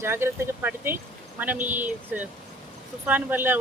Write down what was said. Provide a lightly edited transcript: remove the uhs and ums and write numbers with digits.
జాగ్రత్తగా పడితే మనం ఈ తుఫాన్ వల్ల.